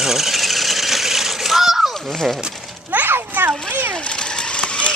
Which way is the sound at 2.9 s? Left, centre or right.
Right.